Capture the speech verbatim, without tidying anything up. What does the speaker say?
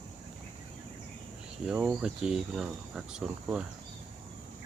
เขียวขจีพี่น้องผักสวนครัว